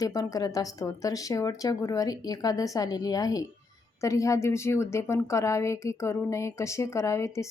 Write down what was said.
उद्यापन करत असतो. तर शेवटच्या गुरुवारी एकादश आलेली आहे. तर ह्या दिवशी उद्यापन करावे की करू नये, कसे करावे ते.